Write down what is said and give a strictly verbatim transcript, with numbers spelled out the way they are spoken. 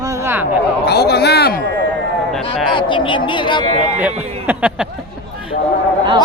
งามเนี่ยเขา เขาก็งาม หน้าตา จิ้มริมนี่ครับ เรียบเรียบ เอ้า